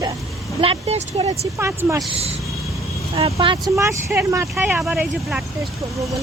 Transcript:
Blood test করেছি 5 মাস, 5 মাসের মাথায় আবার এই যে ব্লাড টেস্ট করবো বলে।